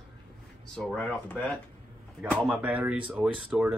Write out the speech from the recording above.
So right off the bat, I got all my batteries always stored